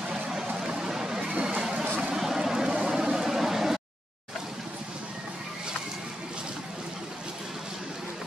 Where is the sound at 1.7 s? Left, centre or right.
Right.